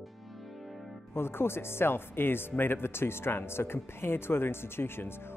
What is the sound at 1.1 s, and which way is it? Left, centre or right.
Speech, left.